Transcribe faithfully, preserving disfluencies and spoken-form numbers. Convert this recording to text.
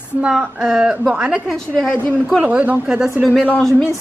خصنا bon، أنا كنشري هذه من Colruyt، donc هذا c'est le mélange.